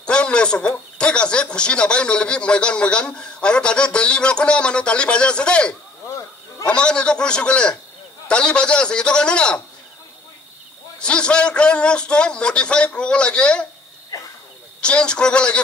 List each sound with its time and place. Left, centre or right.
0.0 s speech: centre
11.0 s speech: centre
14.1 s a sound: left
14.8 s speech: centre